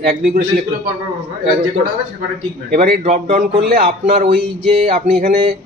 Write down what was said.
এক দুই করে সিলেক্ট। পরপর পরপর। এবার যে কটা হবে সে কটা টিক মারবে। এবারে ড্রপ ডাউন করলে আপনার ওই যে আপনি এখানে।